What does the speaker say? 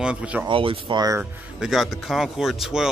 Ones which are always fire. They got the Concord 12.